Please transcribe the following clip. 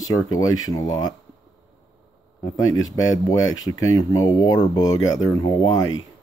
Circulation a lot. I think this bad boy actually came from old Waterbug out there in Hawaii.